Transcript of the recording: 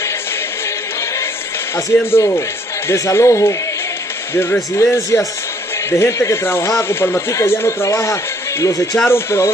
Haciendo desalojo de residencias de gente que trabajaba con Palmatica y ya no trabaja, los echaron, pero ahora